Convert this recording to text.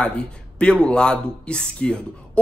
Ali pelo lado esquerdo.